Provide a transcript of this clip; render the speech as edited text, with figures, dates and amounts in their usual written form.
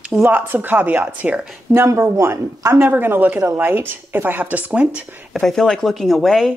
Lots of caveats here. Number one, I'm never gonna look at a light if I have to squint, if I feel like looking away.